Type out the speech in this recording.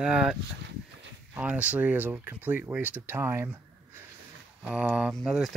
That honestly is a complete waste of time. Another